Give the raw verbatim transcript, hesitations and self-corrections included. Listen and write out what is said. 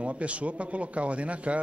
Uma pessoa para colocar ordem na casa.